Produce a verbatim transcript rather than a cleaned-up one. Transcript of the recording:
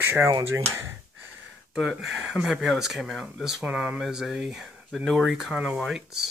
Challenging, but I'm happy how this came out. This one um is a the newer Econolites.